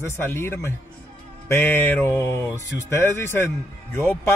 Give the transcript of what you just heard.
De salirme. Pero si ustedes dicen, yo pago.